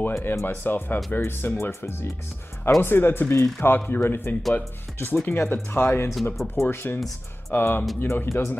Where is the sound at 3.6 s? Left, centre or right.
Left.